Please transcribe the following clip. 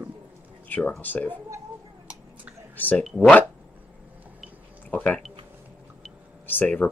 Sure, I'll save. Save. What? Okay. Save.